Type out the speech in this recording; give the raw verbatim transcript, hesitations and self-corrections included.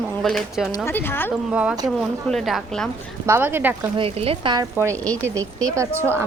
মঙ্গলের জন্য। তো বাবাকে মন খুলে ডাকলাম। বাবাকে ডাকা হয়ে গেলে তারপরে এই যে দেখতেই পাচ্ছ।